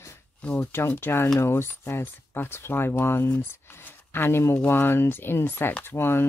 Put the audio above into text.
Your junk journals, there's butterfly ones, animal ones, insect ones.